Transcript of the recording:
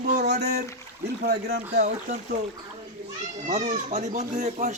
ওয়ার্ডের বিলপাড়া গ্রামটা অত্যন্ত মানুষ পানিবন্দী হয়ে কষ্ট।